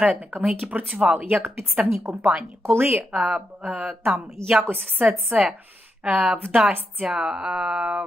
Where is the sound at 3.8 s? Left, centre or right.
Centre.